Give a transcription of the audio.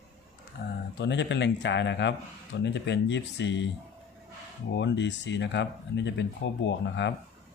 ตัวนี้จะเป็นแหล่งจ่ายนะครับ ตัวนี้จะเป็น 24 โวลต์ DC นะครับ อันนี้จะเป็นขั้วบวกนะครับ